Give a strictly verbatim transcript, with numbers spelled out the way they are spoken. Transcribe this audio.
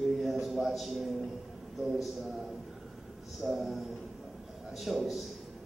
Experience watching those uh, s- uh, shows.